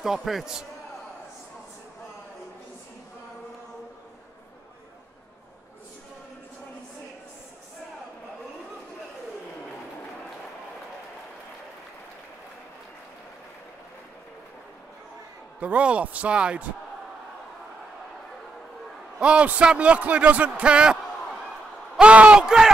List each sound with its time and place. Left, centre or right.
0.0 s a man's voice: centre
15.6 s speech: centre
19.1 s a man's voice: centre
21.9 s a sound: centre